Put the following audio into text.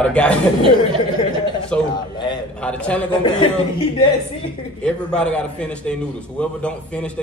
I got it. So how the challenge gonna be? He dead serious. Everybody gotta finish their noodles. Whoever don't finish their